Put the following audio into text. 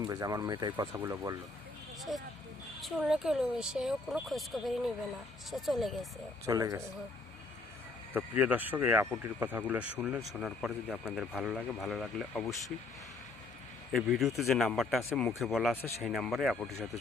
যে আমার মেয়েটা এই কথাগুলো বললো? সে শুনলে কি হলো, সেও কোনো খোঁজ খবরই নেবে না, সে চলে গেছে। চলে গেছে। হ্যাঁ। তো প্রিয় দর্শক, এই আপুটির কথাগুলো শুনলেন, শোনার পরে যদি আপনাদের ভালো লাগে, ভালো লাগলে অবশ্যই এই ভিডিওতে যে নাম্বারটা আছে মুখে বলা আছে সেই নাম্বারে আপুটির সাথে।